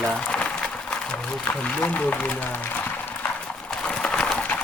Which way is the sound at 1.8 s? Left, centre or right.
Left.